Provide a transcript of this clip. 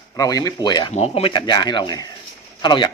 เรายังไม่ป่วยอ่ะหมอก็ไม่จัดยาให้เราไง ถ้าเราอยาก